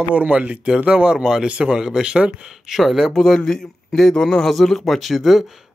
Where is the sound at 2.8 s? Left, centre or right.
Centre.